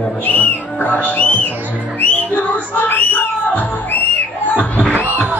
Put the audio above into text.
बचपन, काश वापस आ जाए।